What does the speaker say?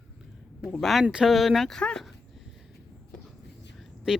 หมู่บ้านเชอนะคะ ติด